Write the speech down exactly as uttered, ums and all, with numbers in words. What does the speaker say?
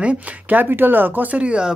Capital कसरी।